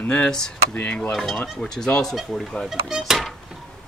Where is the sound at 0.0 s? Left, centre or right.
Left.